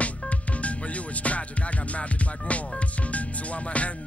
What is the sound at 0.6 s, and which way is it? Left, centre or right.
Music, left.